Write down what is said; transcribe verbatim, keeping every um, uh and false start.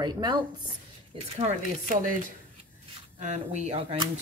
It melts. It's currently a solid, and we are going